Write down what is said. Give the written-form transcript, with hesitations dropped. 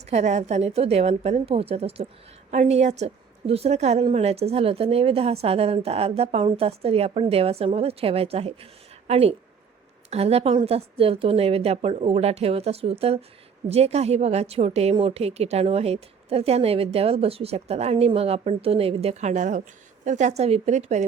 खऱ्या अर्थाने तो देवांपर्यंत पोहोचत असतो. आणि याचं दुसरं कारण म्हणायचं झालं तर नैवेद्य हा साधारणतः अर्धा पाऊण तास तरी आपण देवासमोरच ठेवायचा आहे. आणि अर्धा पाऊण तास जर तो नैवेद्य आपण उघडा ठेवत असू तर जे काही बघा छोटे मोठे किटाणू आहेत तर त्या नैवेद्यावर बसू शकतात आणि मग आपण तो नैवेद्य खाणार आहोत तर त्याचा विपरीत परिणाम.